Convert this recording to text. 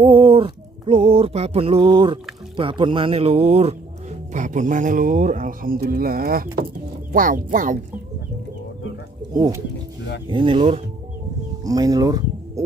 Lur, lur, babon lur, babon mana lur, babon mana lur, alhamdulillah. Wow, wow. Ini lur, main lur.